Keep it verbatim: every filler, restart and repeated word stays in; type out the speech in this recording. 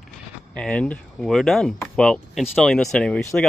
And we're done. Well, installing this anyway. We still got